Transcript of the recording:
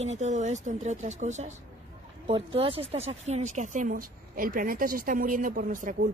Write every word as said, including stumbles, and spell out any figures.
Viene todo esto, entre otras cosas? Por todas estas acciones que hacemos, el planeta se está muriendo por nuestra culpa.